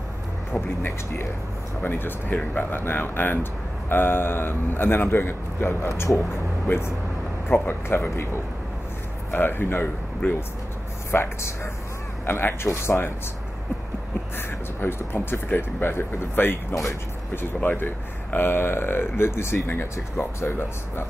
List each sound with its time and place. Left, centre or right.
0.5 s speech: left
5.9 s speech: left
6.7 s speech: left
9.3 s speech: left
14.3 s speech: left
17.6 s speech: left